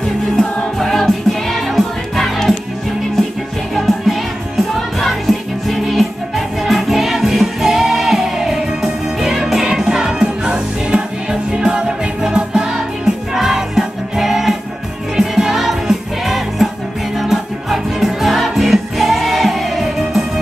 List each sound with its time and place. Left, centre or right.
0.4 s music: centre
3.7 s music: centre